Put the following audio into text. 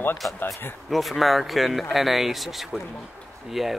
North American NA64. Yeah.